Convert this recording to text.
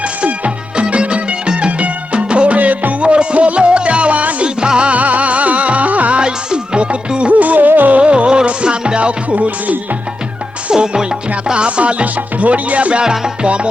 ওরে দুয়োর খোলো দেওয়ানি ভাই, মোক দুয়োর খান দেও খুলি। ও মই খেতা বালিশ ধরিয়া বেড়াং কম।